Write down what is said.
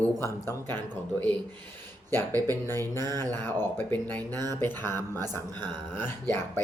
รู้ความต้องการของตัวเอง อยากไปเป็นนายหน้าลาออกไปเป็นนายหน้าไปทำอสังหา อยากไป